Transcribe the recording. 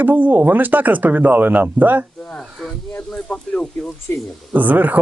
Було. Вони ж так розповідали нам, да? Да, то ни одной поклевки вообще не было. З.